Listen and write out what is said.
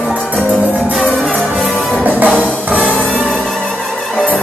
(no speech)